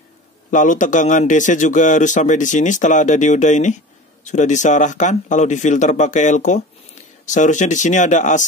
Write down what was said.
Lalu tegangan DC juga harus sampai di sini setelah ada dioda ini. Sudah disearahkan, lalu difilter pakai elko. Seharusnya di sini ada AC.